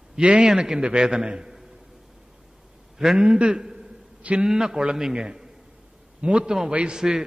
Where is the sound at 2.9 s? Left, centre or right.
Centre.